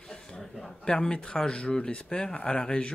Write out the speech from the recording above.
Permettra, je l'espère, à la région.